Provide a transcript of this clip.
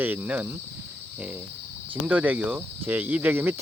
있는 진도대교 제2대교 밑.